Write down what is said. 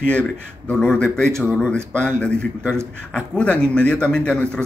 Fiebre, dolor de pecho, dolor de espalda, dificultades, acudan inmediatamente a nuestros